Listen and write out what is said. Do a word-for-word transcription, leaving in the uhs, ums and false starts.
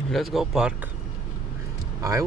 Let's go park. I